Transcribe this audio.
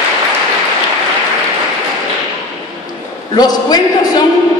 Los cuentos son